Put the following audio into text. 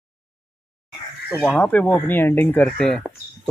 तो वहाँ पे वो अपनी एंडिंग करते हैं।